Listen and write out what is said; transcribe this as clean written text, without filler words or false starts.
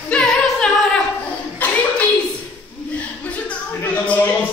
To je hrozná hra. Greenpeace. Můžu to Kdyby to bylo moc.